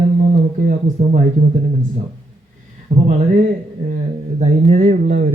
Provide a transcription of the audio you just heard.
നമുക്ക് ആ പുസ്തകം വായിക്കുമ്പോൾ തന്നെ മനസ്സിലാവും. അപ്പോൾ വളരെ ദൈന്യതയുള്ള ഒരു